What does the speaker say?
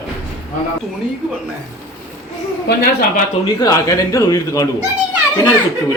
തുണിക്ക് പറഞ്ഞേ. അപ്പൊ ഞാൻ തുണിക്ക് ആക്കാൻ എന്റെ തുണി എടുത്ത് കണ്ടു പോകും, പിന്നെ അത് കിട്ടൂല.